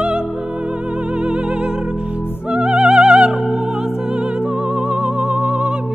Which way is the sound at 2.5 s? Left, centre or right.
Centre.